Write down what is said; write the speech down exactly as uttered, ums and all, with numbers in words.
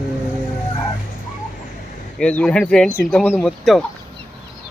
ఇక చూడండి ఫ్రెండ్స్, ఇంతకుముందు మొత్తం.